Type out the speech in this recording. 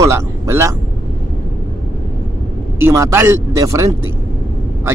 ¿Verdad? Y matar de frente.